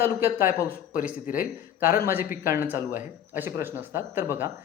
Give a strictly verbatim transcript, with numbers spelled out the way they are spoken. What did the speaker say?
तालुक्यात काय पाऊस परिस्थिती राहील, कारण माझे पीक काढणं चालू आहे, असे प्रश्न असतात. तर बघा.